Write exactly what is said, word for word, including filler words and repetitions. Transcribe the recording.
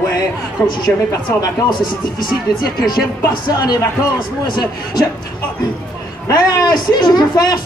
Ouais, comme je suis jamais parti en vacances, c'est difficile de dire que j'aime pas ça, les vacances. Moi, ça, je... Oh. Mais euh, si je peux faire.